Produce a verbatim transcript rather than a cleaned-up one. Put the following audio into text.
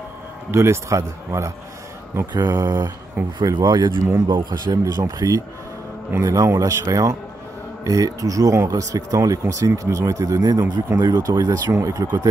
De l'estrade, voilà. Donc, euh, comme vous pouvez le voir, il y a du monde, Baruch Hashem, les gens prient. On est là, on lâche rien. Et toujours en respectant les consignes qui nous ont été données. Donc vu qu'on a eu l'autorisation et que le Kotel